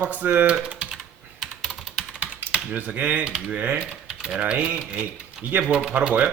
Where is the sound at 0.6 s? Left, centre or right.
Centre.